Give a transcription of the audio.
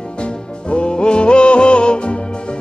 Oh, oh, oh, oh.